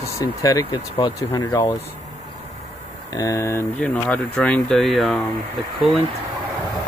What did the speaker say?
Synthetic, it's about $200. And you know how to drain the coolant.